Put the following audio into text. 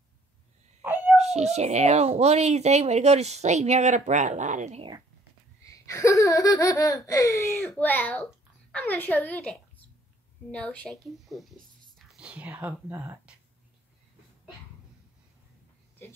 She said, I don't want anything but to go to sleep. Y'all got a bright light in here. Well, I'm going to show you a dance. No shaking booties this time. Yeah, I hope not.